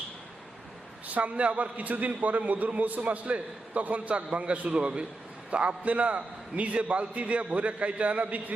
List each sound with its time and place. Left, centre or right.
1.0 s a man's voice: right